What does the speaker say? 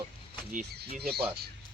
This is a part.